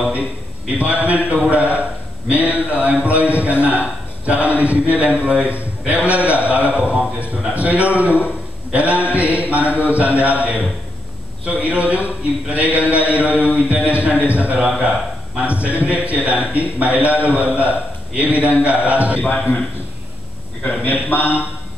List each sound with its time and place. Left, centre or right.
0.7 s a man's voice: right
20.6 s a man's voice: left